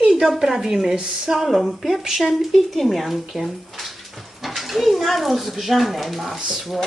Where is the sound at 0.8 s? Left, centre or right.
Right.